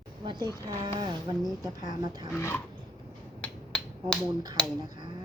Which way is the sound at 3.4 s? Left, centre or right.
Centre.